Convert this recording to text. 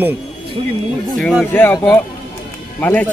Chwng je obo mane.